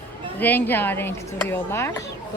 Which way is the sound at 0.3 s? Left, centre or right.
Centre.